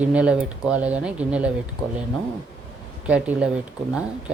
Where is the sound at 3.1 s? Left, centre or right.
Centre.